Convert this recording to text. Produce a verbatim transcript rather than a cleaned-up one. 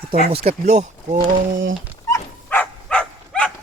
Itong Muscat Blue, kung.